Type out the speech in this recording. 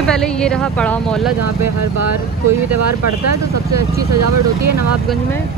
पहले ये रहा पड़ाव मोहल्ला, जहाँ पे हर बार कोई भी त्यौहार पड़ता है तो सबसे अच्छी सजावट होती है नवाबगंज में।